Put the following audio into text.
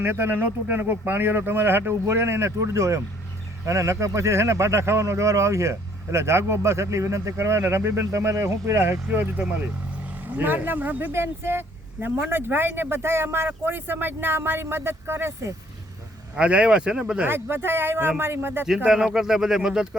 નેતાને ન તૂટે ને કોઈક પાણીવાળો તમારા હાટે ઊભો રહે ને એને તૂટજો એમ. અને નકર પછી છે ને બાટા ખાવાનો દ્વારો આવશે. એટલે જાગો, બસ એટલી વિનંતી કરવા. અને રમીબેન, તમારે શું પીડા હે, કયો હજી તમારી? મારું નામ રભીબેન છે ને મનોજભાઈ ને બધાય અમારા કોળી સમાજના અમારી મદદ કરે છે. આજ આવ્યા છે ને બધા? આજ બધાય આવ્યા અમારી મદદ કરવા. ચિંતા ન કરતા, બધા મદદ.